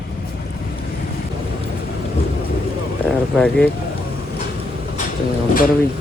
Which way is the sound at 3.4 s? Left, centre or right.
Centre.